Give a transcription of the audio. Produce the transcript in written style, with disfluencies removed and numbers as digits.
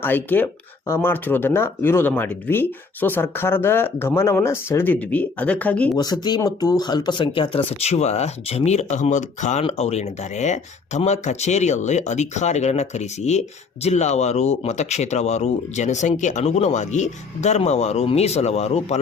ಆಯ್ಕೆ ಮಾಡ್ತಿರೋದನ್ನು ವಿರೋಧ ಮಾಡಿದ್ವಿ. ಸೊ ಸರ್ಕಾರದ ಗಮನವನ್ನು ಸೆಳೆದಿದ್ವಿ. ಅದಕ್ಕಾಗಿ ವಸತಿ ಮತ್ತು ಅಲ್ಪಸಂಖ್ಯಾತರ ಸಚಿವ ಜಮೀರ್ ಅಹಮದ್ ಖಾನ್ ಅವರೇನಿದ್ದಾರೆ, ತಮ್ಮ ಕಚೇರಿಯಲ್ಲಿ ಅಧಿಕಾರಿಗಳನ್ನು ಕರೆಸಿ ಜಿಲ್ಲಾವಾರು, ಮತಕ್ಷೇತ್ರವಾರು, ಜನಸಂಖ್ಯೆ ಅನುಗುಣವಾಗಿ, ಧರ್ಮವಾರು, ಮೀಸಲವಾರು.